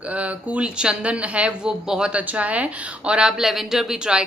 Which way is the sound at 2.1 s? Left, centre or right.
Right.